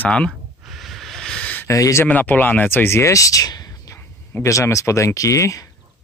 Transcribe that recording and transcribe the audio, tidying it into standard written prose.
San. Jedziemy na polanę coś zjeść. Ubierzemy spodenki.